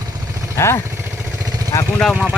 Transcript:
હા, આ કુંડામાં.